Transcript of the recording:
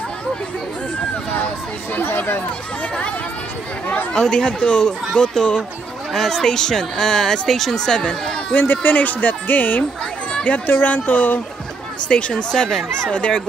Station 7. Oh, they have to go to station 7. When they finish that game, they have to run to station 7. So they are